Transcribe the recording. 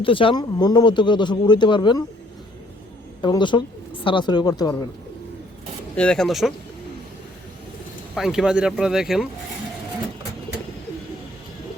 চান মনের মতো করে দর্শক উড়াইতে পারবেন এবং দর্শক সারাসারিও করতে পারবেন। এই দেখেন দর্শক, পাঙ্কি মাদির আপনারা দেখেন।